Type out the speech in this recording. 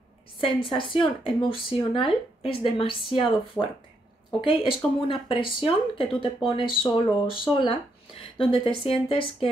Sensación emocional es demasiado fuerte, ¿ok? Es como una presión que tú te pones solo o sola, donde te sientes que